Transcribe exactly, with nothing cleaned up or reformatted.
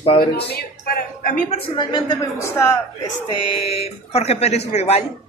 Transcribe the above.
Padres. Bueno, a mí, para, a mí personalmente me gusta este Jorge Pérez Ruibal.